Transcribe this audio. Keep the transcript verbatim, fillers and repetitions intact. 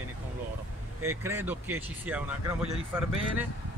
Con loro. E credo che ci sia una gran voglia di far bene.